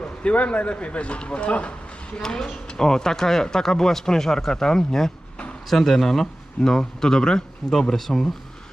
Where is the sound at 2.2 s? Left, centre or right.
Centre.